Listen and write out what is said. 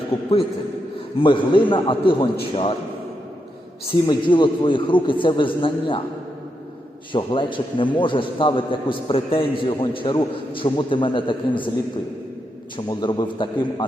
Відкупитель. Ми глина, а ти гончар. Всі ми діло твоїх рук, і це визнання, що глечик не може ставити якусь претензію гончару, чому ти мене таким зліпив, чому зробив таким, а